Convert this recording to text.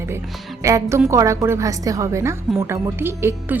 নেবে। একদম কড়া করে ভাজতে হবে না, মোটামুটি একটু।